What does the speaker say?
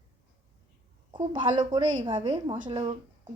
খুব ভালো করে এইভাবে মশলা।